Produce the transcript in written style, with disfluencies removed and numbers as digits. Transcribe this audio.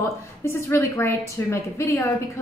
This is really great to make a video because